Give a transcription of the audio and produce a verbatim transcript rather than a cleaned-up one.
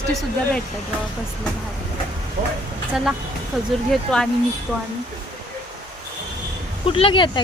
सुद्धा भेटतात बघा, कसलं भारी. चला, खजूर घेतो आणि निघतो आम्ही. कुठलं घेताय?